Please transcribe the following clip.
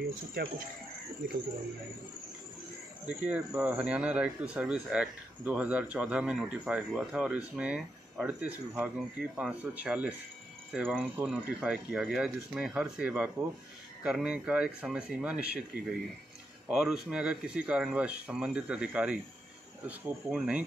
उसको क्या कुछ निकल के सामने आएगा? देखिए, Haryana right to service act 2014 में नोटिफाई हुआ था और इसमें 38 विभागों की 546 सेवाओं को नोटिफाई किया गया है, जिसमें हर सेवा को करने का एक समय सीमा निश्चित की गई है और उसमें अगर किसी कारणवश संबंधित अधिकारी उसको पूर्ण नहीं।